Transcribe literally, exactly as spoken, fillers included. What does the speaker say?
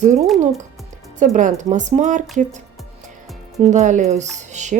Візерунок. Це бренд Mass Market. Далі ось ще.